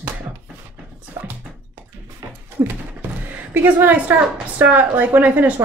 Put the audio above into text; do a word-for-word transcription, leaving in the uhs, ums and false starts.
No, it's fine. Because when I start, start, like when I finish one,